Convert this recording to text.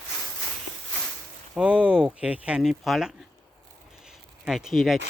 โอเค แค่นี้พอละ ได้ที่ได้